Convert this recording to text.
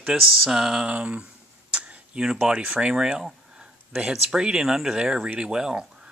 This unibody frame rail, they had sprayed in under there really well.